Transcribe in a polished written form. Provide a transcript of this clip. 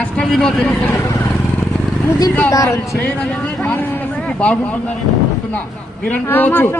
కష్టం విలువ తెలుస్తుంది. ముగింపు దారి. బ్రెయిన్ అనేది మానసిక స్థితి బాగుంటుందని నేను చెప్తున్నా. మీరు అనుకోవచ్చు.